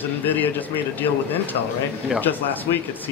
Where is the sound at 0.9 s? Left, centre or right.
Left.